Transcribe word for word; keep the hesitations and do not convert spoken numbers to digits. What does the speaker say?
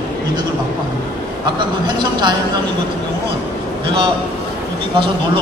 이득을 받고 하는 거예요. 아까 그 횡성 자연휴양림 같은 경우는 내가 여기 가서 놀러.